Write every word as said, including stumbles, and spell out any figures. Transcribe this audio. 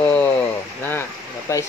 Na, napay.